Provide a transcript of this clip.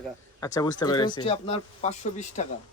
আচ্ছা, বুঝতে পেরেছি। হচ্ছে আপনার 520 টাকা।